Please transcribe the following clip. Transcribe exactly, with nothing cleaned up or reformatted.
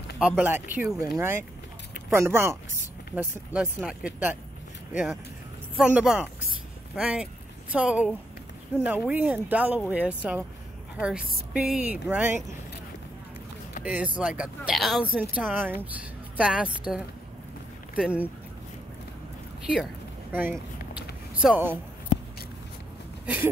A black Cuban, right? From the Bronx. Let's, let's not get that, yeah. From the Bronx, right? So, you know, we in Delaware, so her speed, right, is like a thousand times faster than here, right? So,